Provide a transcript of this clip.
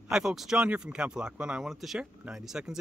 Hi folks, John here from Camp Valaqua, and I wanted to share 90 seconds a